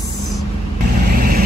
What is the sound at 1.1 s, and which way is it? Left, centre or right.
Vehicle, right.